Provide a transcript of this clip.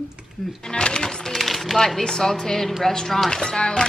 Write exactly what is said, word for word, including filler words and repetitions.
And I use these lightly salted restaurant style.